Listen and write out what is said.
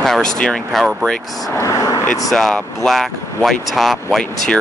Power steering, power brakes. It's black, white top, white interior.